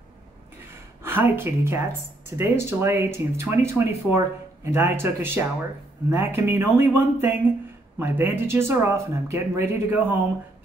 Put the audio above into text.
Hi, kitty cats. Today is July 18th, 2024, and I took a shower. And that can mean only one thing. My bandages are off and I'm getting ready to go home.